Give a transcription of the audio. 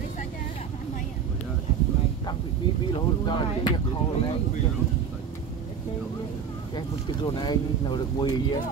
តាំងពីប៊ីរហូតដល់ចេះខោណែចេះមុជទឹកខ្លួនឯងនៅលើមួយយ។